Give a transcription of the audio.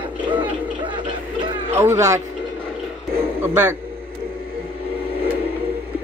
Are we back? We're back.